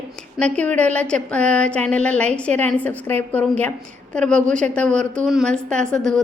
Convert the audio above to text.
नक्की व्हिडिओला चॅनलला लाईक, शेअर आणि सबस्क्राईब करून घ्या. तर बघू शकता, वरतून मस्त असं.